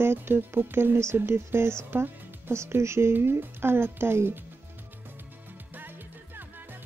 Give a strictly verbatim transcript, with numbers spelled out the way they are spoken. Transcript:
Pour qu'elle ne se défaisse pas parce que j'ai eu à la tailler.